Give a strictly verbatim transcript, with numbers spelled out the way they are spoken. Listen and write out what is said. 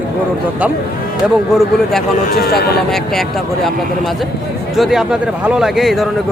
গরুর দরদাম এবং গরুগুলো দেখানোর চেষ্টা করলাম একটা একটা করে আপনাদের মাঝে। যদি আপনাদের ভালো লাগে এই ধরনের।